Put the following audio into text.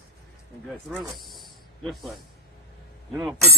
And go through it this way. Then I'm gonna put